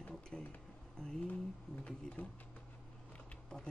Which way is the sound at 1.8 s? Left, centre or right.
Left.